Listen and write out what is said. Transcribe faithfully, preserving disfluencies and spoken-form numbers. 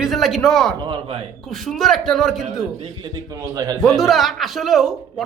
Grizzle নাকি নর? নর ভাই। খুব সুন্দর একটা নর কিন্তু। দেখলে দেখতে মন যায় খালি। বন্ধুরা, আসলেও।